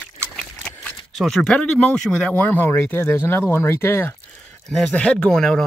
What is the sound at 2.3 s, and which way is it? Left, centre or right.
Speech, left.